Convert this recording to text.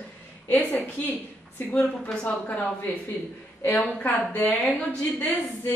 Esse aqui, segura pro pessoal do canal ver, filho, é um caderno de desenho.